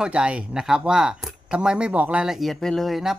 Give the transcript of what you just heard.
เข้าใจนะครับว่าทำไมไม่บอกรายละเอียดไปเลยนะ